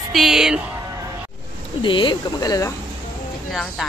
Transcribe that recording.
Justin! Hindi, huwag ka mag-alala. Na lang tayo.